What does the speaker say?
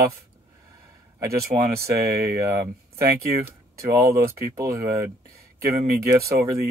I just want to say thank you to all those people who had given me gifts over the